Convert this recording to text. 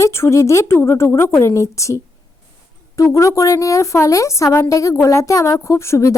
ছুরি দিয়ে টুকরো টুকরো করে নিচ্ছি। টুকরো করে নেওয়ার ফলে সাবানটাকে গোলাতে আমার খুব সুবিধা।